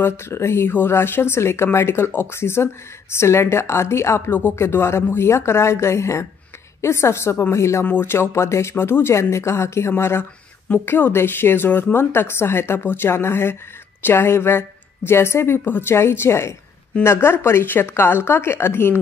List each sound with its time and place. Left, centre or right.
0.0 s a woman's voice: left